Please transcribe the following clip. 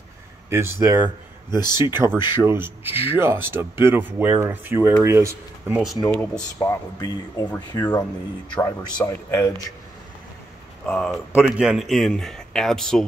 is there. The seat cover shows just a bit of wear in a few areas. The most notable spot would be over here on the driver's side edge. But again, in absolute